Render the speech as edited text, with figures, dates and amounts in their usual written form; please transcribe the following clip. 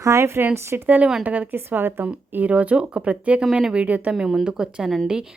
Hi friends, చిట్టితల్లి వంటగదికి స్వాగతం. ఈరోజు ఒక ప్రత్యేకమైన వీడియోతో మేము ముందుకు వచ్చానండి.